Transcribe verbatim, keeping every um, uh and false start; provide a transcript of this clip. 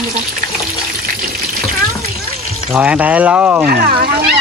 Rồi ăn tại đây luôn.